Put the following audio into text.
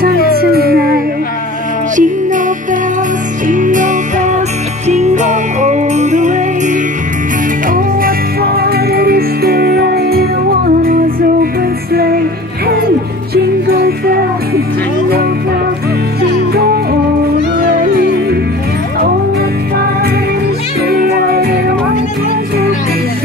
Tonight. Jingle bells, jingle bells, jingle all the way. Oh, what fun it is to ride in a one-horse open sleigh. Hey, jingle bells, jingle bells, jingle all the way. Oh, what fun it is to ride in a one-horse open.